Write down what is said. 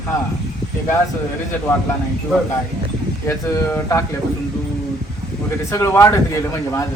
हा, ते काय असं रिझल्ट वाटला नाही किंवा काय, याचं टाकल्यापासून दूध वगैरे सगळं वाढत गेलं म्हणजे माझं.